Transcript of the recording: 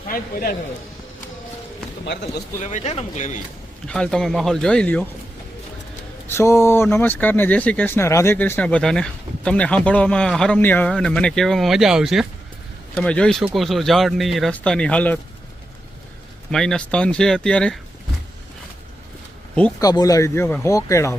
તો મારે તો વસ્તુ લેવાય છે ને, અમુક લેવી. હાલ તમે માહોલ જોઈ લ્યો. સો નમસ્કાર ને જય શ્રી કૃષ્ણ, રાધે કૃષ્ણ બધાને. તમને સાંભળવામાં હરમ નહીં આવે અને મને કહેવામાં મજા આવશે. તમે જોઈ શકો છો ઝાડની, રસ્તાની હાલત. -3 છે અત્યારે. ભૂક્કા બોલાવી દો ભાઈ, હો કેળા.